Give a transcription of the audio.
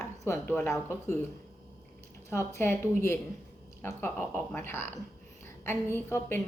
ส่วนตัวเราก็คือ ชอบแช่ตู้เย็น แล้วก็เอาออกมาทาน อันนี้ก็เป็น